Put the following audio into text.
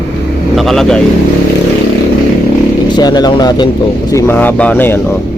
Nakalagay. Iksiyan na lang natin to kasi mahaba na yan, oh.